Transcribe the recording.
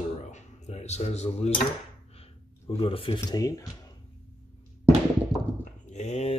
In a row. All right, so that is a loser. We'll go to 15. And